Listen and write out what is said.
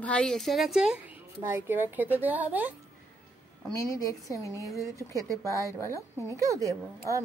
ভাই এসে গেছে, ভাইকে এবার খেতে দেওয়া হবে। মিনি দেখছে, মিনি যদি একটু খেতে পায় বলো, মিনিকেও দেবো। আর।